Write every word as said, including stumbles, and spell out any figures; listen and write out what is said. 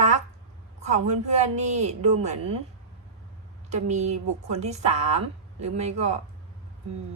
รักของเพื่อนๆนี่ดูเหมือน จะมีบุคคลที่สามหรือไม่ก็